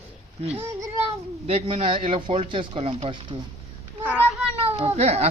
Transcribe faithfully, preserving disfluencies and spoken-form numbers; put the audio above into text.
దేక్ మీన ఇలా fold చేసుకోవాలం first. Okay.